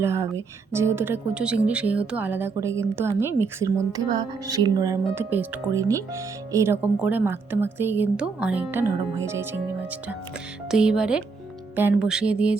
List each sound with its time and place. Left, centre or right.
0.0 s speech: centre
10.7 s speech: centre